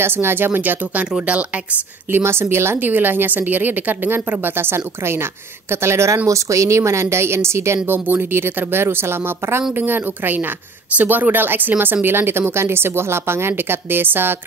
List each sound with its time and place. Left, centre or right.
0.0 s a woman's voice: right
2.2 s speech: right
2.9 s speech: right
6.3 s speech: right
11.0 s speech: right